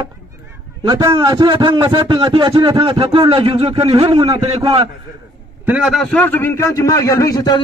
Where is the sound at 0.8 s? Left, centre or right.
Centre.